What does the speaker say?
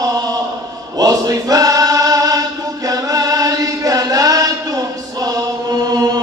وصفات كمالك لا تحصر.